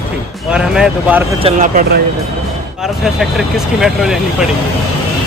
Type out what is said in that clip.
और हमें दोबारा से चलना पड़ रहा है। ये देखो दोबारा से सेक्टर 21 की मेट्रो लेनी पड़ेगी।